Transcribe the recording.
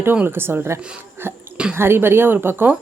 உங்களுக்கு சொல்கிறேன். ஹரிபரியாக ஒரு பக்கம்.